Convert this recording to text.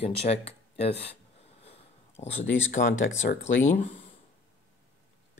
You can check if also these contacts are clean.